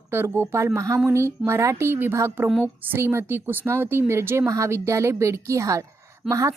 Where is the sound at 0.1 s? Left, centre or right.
Right.